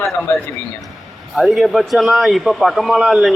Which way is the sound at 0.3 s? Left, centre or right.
Left.